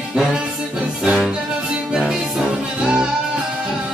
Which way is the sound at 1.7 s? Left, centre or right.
Centre.